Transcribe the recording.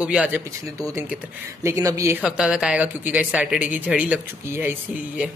भी आ जाए पिछले 2 दिन की तरह, लेकिन अभी एक हफ्ता तक आएगा क्योंकि गाइस सैटरडे की झड़ी लग चुकी है इसीलिए।